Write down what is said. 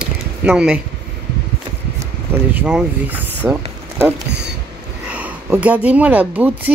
Non mais, attendez, je vais enlever ça. Hop. Regardez-moi la beauté.